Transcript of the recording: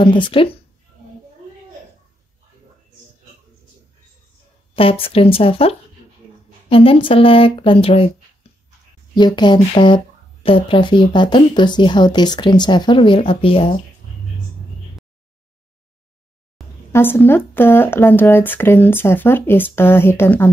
On the screen, tap screensaver and then select Landroid. You can tap the preview button to see how the screensaver will appear. As a note, the Landroid screensaver is a hidden